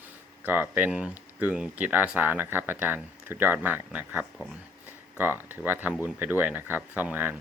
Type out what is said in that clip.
ก็เป็นกึ่งจิตอาสานะครับ อาจารย์สุดยอดมากนะครับ ผม ก็ถือว่าทำบุญไปด้วยนะครับซ่อมงาน